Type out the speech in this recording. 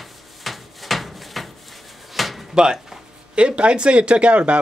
But I'd say it took out about